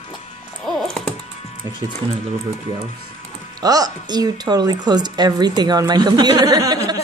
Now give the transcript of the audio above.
Actually, it's been a little over 3 hours. Oh, you totally closed everything on my computer.